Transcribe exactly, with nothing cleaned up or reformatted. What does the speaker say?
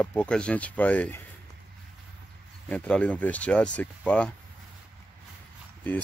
A pouco a gente vai entrar ali no vestiário, se equipar e